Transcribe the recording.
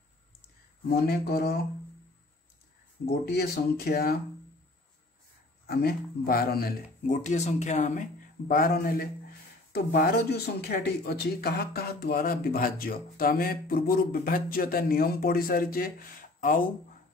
ମନେକର ଗୋଟିଏ ସଂଖ୍ୟା ଆମେ 12 ନେଲେ, ଗୋଟିଏ ସଂଖ୍ୟା ଆମେ 12 ନେଲେ। ତ 12 ଯେଉଁ ସଂଖ୍ୟାଟି ଅଛି କାହା କାହା ଦ୍ୱାରା ବିଭାଜ୍ୟ? ତ ଆମେ ପୂର୍ବରୁ ବିଭାଜ୍ୟତା ନିୟମ ପଢ଼ି ସାରିଛେ ଆଉ।